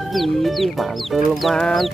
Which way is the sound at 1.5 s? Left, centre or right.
Centre.